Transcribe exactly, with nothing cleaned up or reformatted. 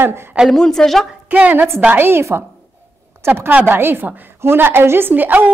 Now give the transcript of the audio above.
المنتجة كانت ضعيفة، تبقى ضعيفة. هنا الجسم لأول.